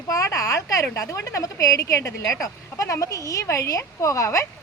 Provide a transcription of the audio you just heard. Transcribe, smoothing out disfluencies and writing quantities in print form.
ഒരുപാട് ആൾക്കാരുണ്ട്, അതുകൊണ്ട് നമുക്ക് പേടിക്കേണ്ടതില്ല കേട്ടോ. അപ്പൊ നമുക്ക് ഈ വഴിയെ പോകാവേ.